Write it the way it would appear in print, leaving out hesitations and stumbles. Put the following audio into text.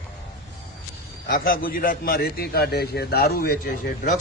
આખા ગુજરાતમાં રેતી કાઢે છે, દારૂ વેચે છે, ડ્રગ્સ.